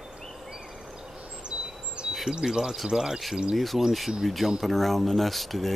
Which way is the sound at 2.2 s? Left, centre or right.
Centre.